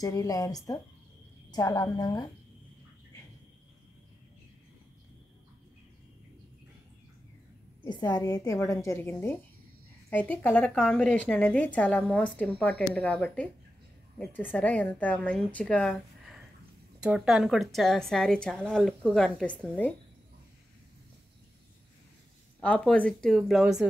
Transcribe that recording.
జరీ లైన్స్తో చాలా అందంగా ఈ శారీ అయితే ఇవ్వడం జరిగింది. అయితే కలర్ కాంబినేషన్ అనేది చాలా మోస్ట్ ఇంపార్టెంట్ కాబట్టి మీరు చూసారా ఎంత మంచిగా చూడటానికి కూడా శారీ చాలా లుక్గా అనిపిస్తుంది. Opposite blouse.